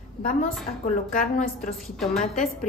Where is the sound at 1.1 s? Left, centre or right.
Left.